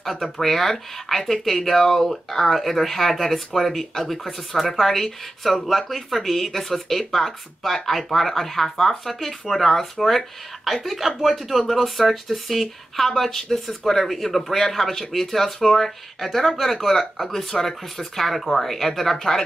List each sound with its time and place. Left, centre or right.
0.0 s speech: centre